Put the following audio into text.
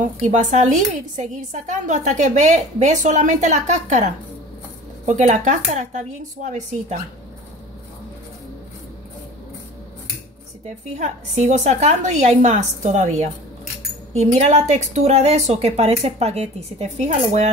Y va a salir, seguir sacando hasta que ve solamente la cáscara. Porque la cáscara está bien suavecita. Si te fijas, sigo sacando y hay más todavía. Y mira la textura de eso que parece espagueti. Si te fijas, lo voy a